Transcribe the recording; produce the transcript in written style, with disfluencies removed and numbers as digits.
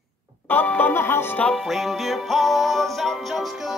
Up on the housetop, reindeer paws, out jumps.